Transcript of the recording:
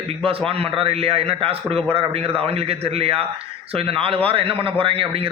Big pass வான் பண்ணுறாரு இல்லையா, என்ன டாஸ்க் கொடுக்க போகிறார் அப்படிங்கிறது அவங்களுக்கே தெரியலையா? ஸோ இந்த 4 வாரம் என்ன பண்ண போகிறாங்க அப்படிங்கிறது.